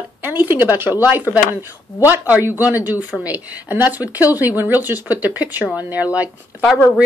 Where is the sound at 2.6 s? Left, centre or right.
Right.